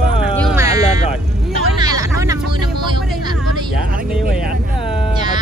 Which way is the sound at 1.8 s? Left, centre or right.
Centre.